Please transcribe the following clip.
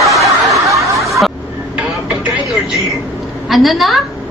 Pagkain or gym? Ano na?